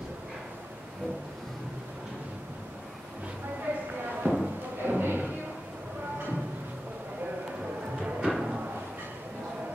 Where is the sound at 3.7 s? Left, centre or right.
Right.